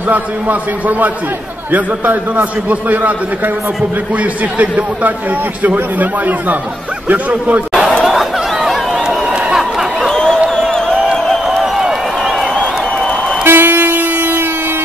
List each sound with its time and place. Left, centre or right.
0.1 s a man's voice: right
8.0 s chatter: centre
8.6 s run: centre
9.0 s run: right
9.5 s a sound: centre
10.1 s a sound: centre
10.5 s music: centre
11.6 s a sound: centre
12.5 s applause: left
13.4 s vehicle: right